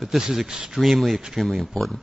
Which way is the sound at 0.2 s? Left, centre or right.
Centre.